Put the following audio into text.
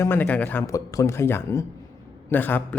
อมั่นในการกระทำอดทนขยัน นะครับ